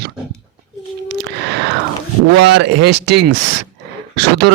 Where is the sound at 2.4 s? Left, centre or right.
Right.